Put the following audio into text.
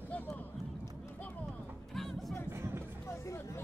Come on. Come on.